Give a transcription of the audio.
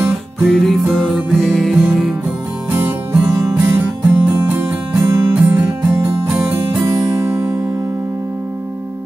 Pretty flamingo.